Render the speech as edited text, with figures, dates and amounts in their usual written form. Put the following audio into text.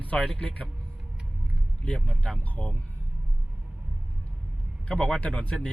ซอยเล็ก ๆ ครับ เรียบมาตามคลอง เขาบอกว่าถนนเส้นนี้